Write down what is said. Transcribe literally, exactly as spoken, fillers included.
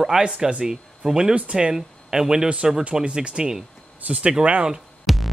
iSCSI for Windows ten and Windows Server twenty sixteen. So stick around.